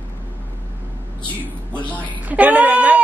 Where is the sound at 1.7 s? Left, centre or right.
Centre.